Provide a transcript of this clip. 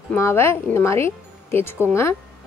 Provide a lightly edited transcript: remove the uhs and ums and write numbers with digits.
மாவை இந்த மாதிரி தேய்ச்சிக்கோங்க.